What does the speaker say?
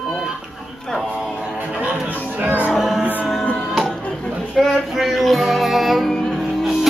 Everyone.